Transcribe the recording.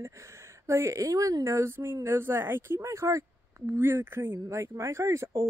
Like, anyone knows me knows that I keep my car really clean. Like, my car is